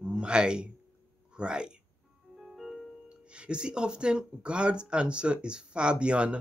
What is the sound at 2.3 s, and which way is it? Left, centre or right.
Music, centre.